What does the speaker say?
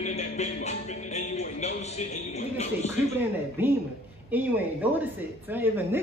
In that Beamer, and you ain't no shit. Nigga say creeping in that Beamer, and you ain't notice it. Son, if a nigga